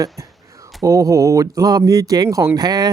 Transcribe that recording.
โอ้โห รอบนี้เจ๊งของแท้